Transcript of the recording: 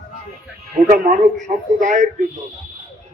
গোটা মানব সম্প্রদায়ের জন্য।